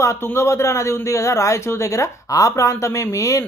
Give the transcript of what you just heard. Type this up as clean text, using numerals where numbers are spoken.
ఆ తుంగభద్ర నది ఉంది కదా రాయచూరు దగ్గర, ఆ ప్రాంతమే మెయిన్.